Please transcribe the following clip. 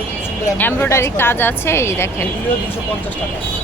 Embroidery কাজ আছে, এই দেখেন। এগুলিও 250 টাকা।